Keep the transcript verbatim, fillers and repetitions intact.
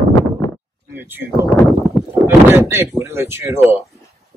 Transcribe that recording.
那个聚落，那内内埔那个聚落。